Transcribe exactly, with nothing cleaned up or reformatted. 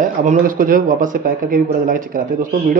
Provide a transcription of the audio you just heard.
अब हम लोग इसको जो है वापस से पैक करके भी पूरा जला के चेक कराते हैं दोस्तों। वीडियो।